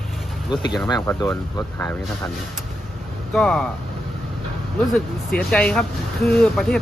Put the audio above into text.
รู้สึกอย่างไรบ้างพอโดนรถหายไปทั้งคันนี้ ก็ รู้สึกเสียใจครับ คือประเทศ